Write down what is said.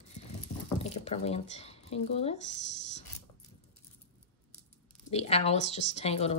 I could probably untangle this. The owl is just tangled.